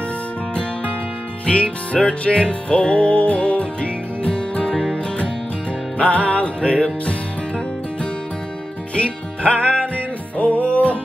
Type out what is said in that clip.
keep searching for you. My lips keep pining for.